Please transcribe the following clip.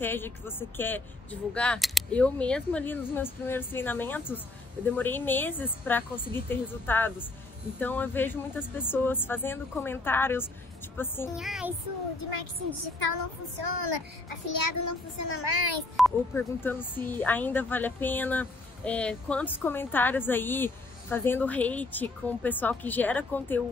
Que você quer divulgar. Eu mesma ali nos meus primeiros treinamentos, eu demorei meses para conseguir ter resultados. Então eu vejo muitas pessoas fazendo comentários tipo assim: ah, isso de marketing digital não funciona, afiliado não funciona mais. Ou perguntando se ainda vale a pena, quantos comentários aí fazendo hate com o pessoal que gera conteúdo.